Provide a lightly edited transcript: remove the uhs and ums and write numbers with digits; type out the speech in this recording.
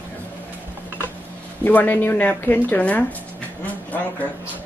You want a new napkin, Jonah? I don't care.